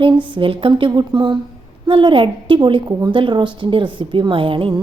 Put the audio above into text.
Friends, welcome to good mom. നല്ലൊരു അടിപൊളി കൂന്തൽ റോസ്റ്റിന്റെ റെസിപ്പിയുമായാണ് ഇന്ന്.